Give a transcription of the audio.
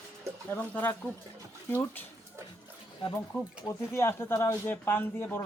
এবং তারা খুব কিউট এবং খুব অতিথি আসলে তারা ওই যে পান দিয়ে বরণ।